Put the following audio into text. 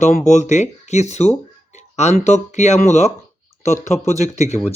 বলতে কিছু আন্তঃক্রিয়ামূলক তথ্য প্রযুক্তিকে বোঝায়।